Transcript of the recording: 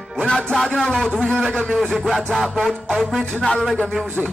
We're not talking about real reggae music, we are talking about original reggae music.